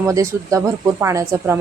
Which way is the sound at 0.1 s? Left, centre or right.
Centre.